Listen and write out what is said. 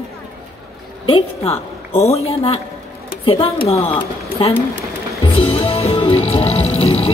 レフト大山、背番号3。